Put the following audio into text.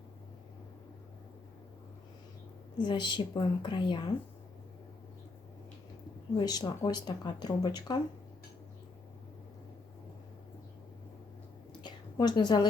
Защіпуємо края. Вийшла ось така трубочка. Можна залишити.